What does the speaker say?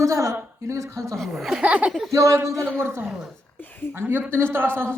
झाला की लगेच खालचा हलवायचा, केव्हा पण झालं वरचा हलवायचा. आणि एक तर नुसतं असं असं.